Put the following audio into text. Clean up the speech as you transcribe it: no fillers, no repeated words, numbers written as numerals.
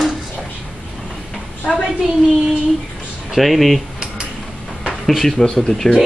Bye-bye, Janie. Janie. She's messing with the chair.